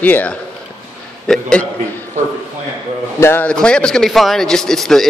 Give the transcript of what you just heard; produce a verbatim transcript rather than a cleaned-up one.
Yeah. It's gonna have to be perfect clamp, bro. No, the clamp is gonna be fine. It just, it's the.